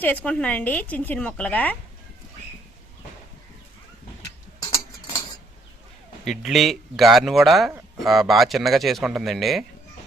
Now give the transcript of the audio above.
చేసుకుంటున్నానండి చిన్న చిన్న ముక్కలుగా. ఇడ్లీ గారెని కూడా బాగా చిన్నగా చేసుకుంటుందండి.